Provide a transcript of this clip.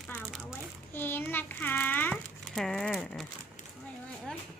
เป่าเอาไว้ paint นะคะ ค่ะ โอ้ยโอ้ยโอ้ย